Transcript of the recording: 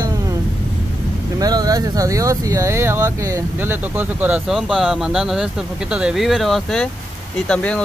Primero gracias a Dios y a ella, va, que Dios le tocó su corazón para mandarnos esto un poquito de víveres, va usted. Y también.